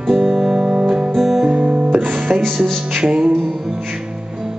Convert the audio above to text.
But faces change.